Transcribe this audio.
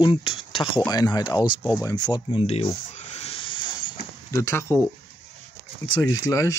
Und Tacho-Einheit Ausbau beim Ford Mondeo. Der Tacho zeige ich gleich.